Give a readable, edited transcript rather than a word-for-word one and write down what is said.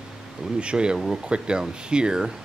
But let me show you real quick down here.